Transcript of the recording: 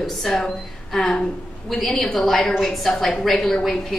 So with any of the lighter weight stuff, like regular weight